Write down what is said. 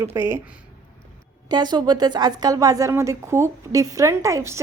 रुपये. त्यासोबतच आजकाल बाजारमध्ये खूप डिफरंट टाईप्सचे.